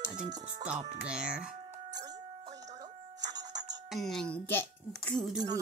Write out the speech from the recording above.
I think we'll stop there. And then get good.